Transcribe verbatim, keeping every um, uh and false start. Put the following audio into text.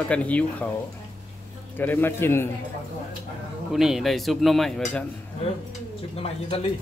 กันหิวเขา ก็ได้มากิน ผู้นี่ได้ซุปหน่อไม้ว่าซั่น เออชุบน้ำมันอิตาลี.